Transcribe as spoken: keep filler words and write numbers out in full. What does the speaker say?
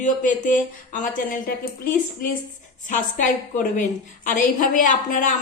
পেতে আমার চ্যানেলটাকে please please subscribe করবেন। আর এইভাবে আপনারা।